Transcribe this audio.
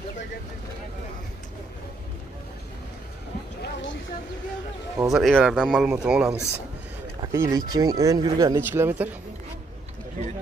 Hozir egalaridan ma'lumotni olamiz. Aka, yili 2010, yurgan necha kilometr?